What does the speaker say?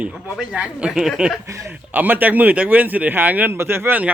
บ่เป็นหยัง เอามาจากมือจากเว้นสิได้หาเงินมาเทแฟนครั